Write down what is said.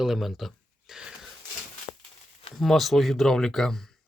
Елемента. Масло гідравліка.